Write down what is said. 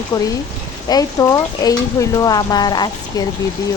করি। এই তো এই হইল আমার আজকের ভিডিও।